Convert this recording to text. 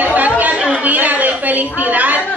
Hacia tu vida de felicidad.